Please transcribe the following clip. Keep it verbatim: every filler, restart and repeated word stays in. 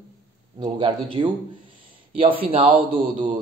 no lugar do D I U, e ao final do, do,